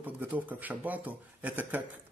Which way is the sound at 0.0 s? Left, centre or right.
Right.